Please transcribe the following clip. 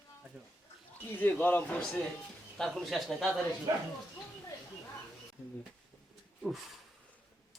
কি যে গরম পড়ছে তার কোনো শেষ নাই, তাড়াতাড়ি এসো। উফ।